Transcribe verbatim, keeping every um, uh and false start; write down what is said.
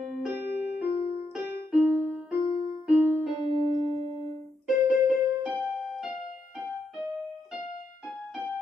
(no speech)